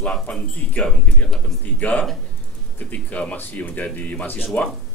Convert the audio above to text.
83 mungkin ya, 83 ketika masih menjadi mahasiswa.